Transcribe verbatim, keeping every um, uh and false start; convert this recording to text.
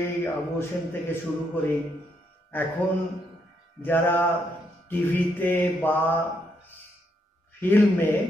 আবু হোসেন থেকে শুরু করে এখন যারা টিভিতে বা ফিল্মে।